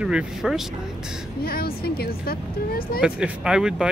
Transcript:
The reverse light? Yeah, I was thinking, is that the reverse light? But if I would buy